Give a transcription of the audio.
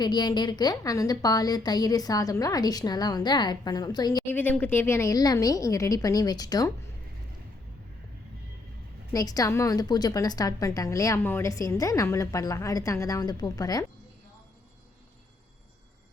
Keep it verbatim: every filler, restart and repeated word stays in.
Ready ஆகிட்டே இருக்குது. And வந்து பால், தயிர், சாதம்லாம் அடிஷ்னலாக வந்து ஆட் பண்ணணும். ஸோ இங்கே நைவேத்தியம்க்கு தேவையான எல்லாமே இங்கே ரெடி பண்ணி வச்சுட்டோம். நெக்ஸ்ட் அம்மா வந்து பூஜை பண்ண ஸ்டார்ட் பண்ணிட்டாங்களே, அம்மாவோட சேர்ந்து நம்மளும் பண்ணலாம். அடுத்து அங்கே தான் வந்து போகிறேன்.